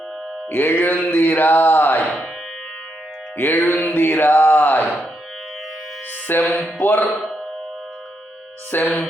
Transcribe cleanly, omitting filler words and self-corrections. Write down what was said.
எழுந்திராய் எழுந்திராய். செம்பொற்.